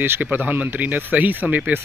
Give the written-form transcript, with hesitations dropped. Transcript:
देश के प्रधानमंत्री ने सही समय पे।